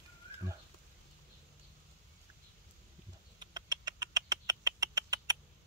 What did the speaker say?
(no speech)